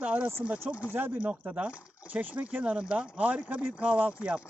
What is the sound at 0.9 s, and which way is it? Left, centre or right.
Speech, right.